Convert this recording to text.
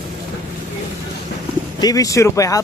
2300 रुपये हा.